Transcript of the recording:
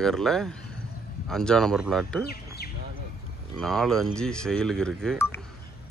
நகரில் 5ஆம் number plot 4, 5 செயலுக்கு இருக்குது.